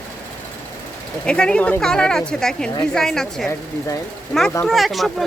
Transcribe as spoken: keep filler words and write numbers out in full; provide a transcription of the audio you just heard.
এখানে কিন্তু কালার আছে দেখেন, ডিজাইন আছে। ডিজাইন। মাত্র একশো।